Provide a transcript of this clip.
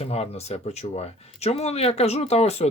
Гарно себе почуває. Чому, ну, я кажу, та ось.